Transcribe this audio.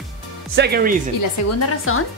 Second reason. Y la segunda razón.